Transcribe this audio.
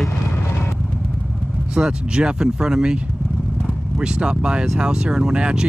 So that's Jeff in front of me. We stopped by his house here in Wenatchee.